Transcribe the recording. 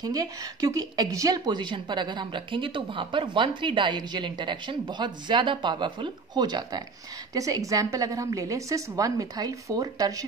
रखेंगे, क्योंकि axial position पर अगर हम रखेंगे तो वहां पर 1,3 डाइएक्सियल इंटरेक्शन बहुत ज्यादा पावरफुल हो जाता है। जैसे एग्जाम्पल अगर हम ले लें सिस 1 मिथाइल 4 टर्शियरी।